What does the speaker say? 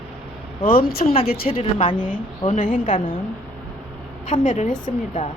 엄청나게 체리를 많이 어느 행가는 판매를 했습니다.